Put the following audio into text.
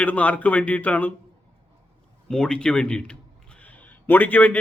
ആർക്ക് വേണ്ടിയിട്ടാണ്? മോഡിക്ക് വേണ്ടിയിട്ട്. മോഡിക്ക് വേണ്ടി.